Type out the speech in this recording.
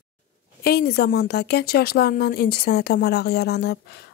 Eyni zamanda gənc yaşlarından incəsənətə marağı yaranıb.